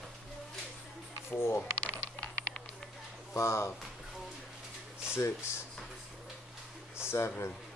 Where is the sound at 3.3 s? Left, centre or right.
Left.